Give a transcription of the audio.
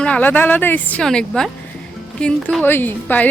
আমরা আলাদা আলাদা এসেছি অনেকবার, কিন্তু ওই বাইরে।